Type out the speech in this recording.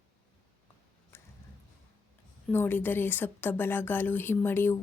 ನೋಡಿದರೆ ಸಪ್ತ ಬಲಗಾಲು ಹಿಮ್ಮಡಿ.